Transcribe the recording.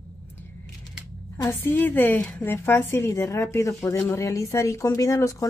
Así de fácil y de rápido podemos realizar y combina los colores.